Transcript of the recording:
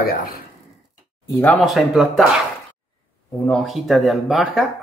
Y vamos a emplatar una hojita de albahaca.